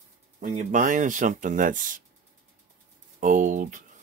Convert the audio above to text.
When you're buying something that's old,